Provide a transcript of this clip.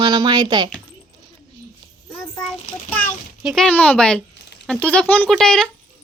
मला माहित आहे. हे काय मोबाईल? आणि तुझा फोन कुठं आहे रे?